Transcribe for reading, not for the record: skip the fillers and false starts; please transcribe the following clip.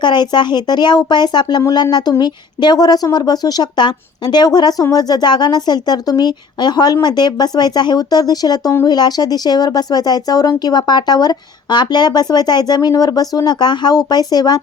करायचा आहे. तर या उपायास आपल्या मुलांना तुम्ही देवघरासमोर बसवू शकता. देवघरासमोर जर जागा नसेल तर तुम्ही हॉलमध्ये बसवायचं आहे. उत्तर दिशेला तोंड होईल अशा दिशेवर बसवायचं आहे. चौरंग किंवा पाटावर आपल्याला बसवायचं आहे, जमीनवर बसवू नका. हा उपाय सेवा.